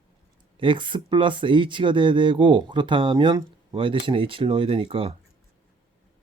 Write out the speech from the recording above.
X 플러스 h가 돼야 되고, 그렇다면 y 대신에 h를 넣어야 되니까.